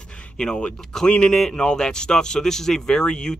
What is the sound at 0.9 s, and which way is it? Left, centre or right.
Speech, centre.